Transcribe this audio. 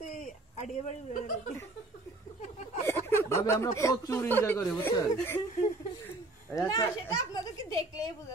ভাবি আমরা প্রচুর এনজয় করি, বুঝছেন? না, সেটা আপনাদেরকে দেখলেই বোঝা।